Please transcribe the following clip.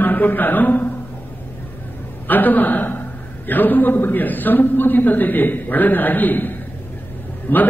ಮಾಡ್ಕೊಳ್ತಾನೋ ಅಥವಾ ಯಾವುದೋ ಒಂದು ಬಗೆಯ ಸಂಕುಚಿತತೆಗೆ ಒಳಗಾಗಿ.